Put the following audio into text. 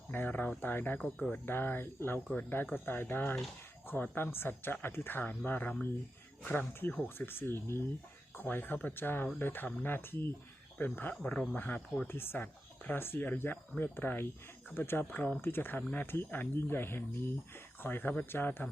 ในเราตายได้ก็เกิดได้ เราเกิดได้ก็ตายได้ ขอตั้งสัจจะอธิษฐานบารมี ครั้งที่ 64 นี้ ขอให้ข้าพเจ้าได้ทำหน้าที่เป็นพระบรมมหาโพธิสัตว์ พระศรีอริยเมตไตร ข้าพเจ้าพร้อมที่จะทำหน้าที่อันยิ่งใหญ่แห่งนี้ ขอให้ข้าพเจ้าทำ